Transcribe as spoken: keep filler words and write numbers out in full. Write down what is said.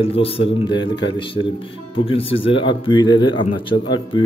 Değerli dostlarım, değerli kardeşlerim, bugün sizlere ak büyüleri anlatacağız. Ak büyü